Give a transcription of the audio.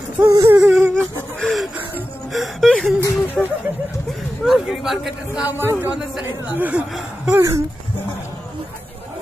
आखिरी बार कट सामान जो ना सही।